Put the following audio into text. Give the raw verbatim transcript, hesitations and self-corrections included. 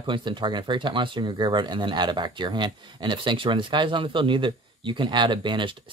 Points, then target a fairy type monster in your graveyard and then add it back to your hand. And if Sanctuary in the Sky is on the field, neither you can add a banished.